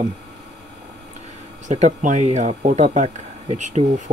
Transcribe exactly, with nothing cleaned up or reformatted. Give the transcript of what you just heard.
Set up my uh, PortaPack H two.